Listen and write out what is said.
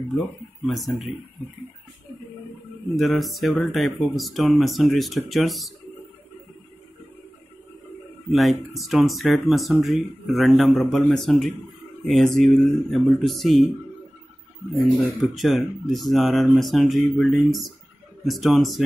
Block masonry. Okay. There are several type of stone masonry structures like stone slate masonry, random rubble masonry. As you will able to see in the picture, this is RR masonry buildings, stone slate.